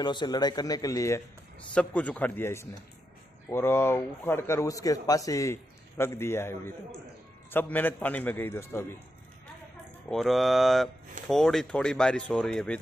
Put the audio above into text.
से लड़ाई करने के लिए सब कुछ उखाड़ दिया इसने और उखाड़ कर उसके पास ही रख दिया है अभी तो सब मेहनत पानी में गई दोस्तों अभी। और थोड़ी थोड़ी बारिश हो रही है अभी।